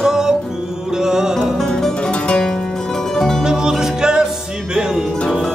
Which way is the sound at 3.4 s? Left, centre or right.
Centre.